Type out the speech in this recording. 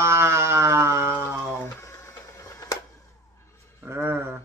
Wow.